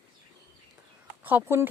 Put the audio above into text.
ขอบคุณ